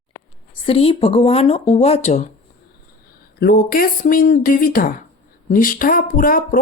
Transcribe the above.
શ્રી ભગવાન ઉવાચ: લોકેસ્મિન દ્વિવિધા નિષ્ઠા પુરા.